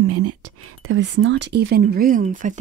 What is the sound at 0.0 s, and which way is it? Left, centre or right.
Speech, right.